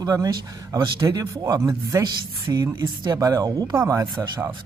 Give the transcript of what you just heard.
Oder nicht. Aber stell dir vor, mit 16 ist der bei der Europameisterschaft.